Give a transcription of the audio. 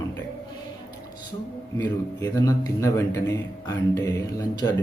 ఉంటాయి. సో మీరు ఏదన్నా తిన్న వెంటనే, అంటే లంచ్ are.